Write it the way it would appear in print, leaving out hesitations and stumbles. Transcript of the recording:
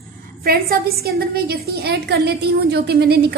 Friends, अब इसके अंदर मैं यखनी ऐड कर लेती हूँ जो कि मैंने निकाल।